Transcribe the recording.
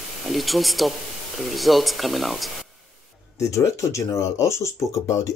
And it won't stop the results coming out. The Director General also spoke about the